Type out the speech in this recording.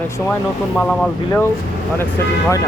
অনেক সময় নতুন মালামাল দিলেও অনেক সেটিং হয় না।